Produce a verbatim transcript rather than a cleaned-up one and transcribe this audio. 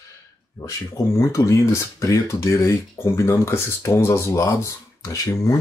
Eu achei que ficou muito lindo esse preto dele aí, combinando com esses tons azulados. Achei muito